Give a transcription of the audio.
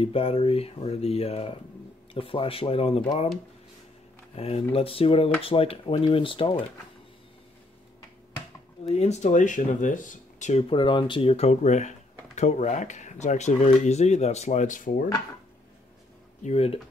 Battery or the flashlight on the bottom. And let's see what it looks like when you install it. The installation of this to put it onto your coat rack is actually very easy. That slides forward. You would